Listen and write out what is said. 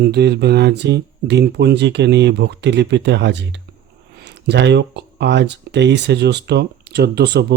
ইন্দ্রজিৎ ব্যানার্জি দিনপঞ্জিকে নিয়ে ভক্তিলিপিতে হাজির। যাই হোক, আজ 23শে জ্যৈষ্ঠ 1400।